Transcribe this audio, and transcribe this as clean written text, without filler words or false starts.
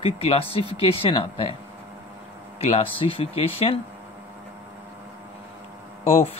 कि क्लासिफिकेशन आता है, क्लासिफिकेशन ऑफ।